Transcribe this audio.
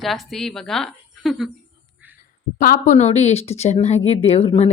ಜಾಸ್ತಿ ಇವಾಗ. ಪಾಪು ನೋಡಿ ಎಷ್ಟು ಚೆನ್ನಾಗಿ ದೇವ್ರ ಮನೆ.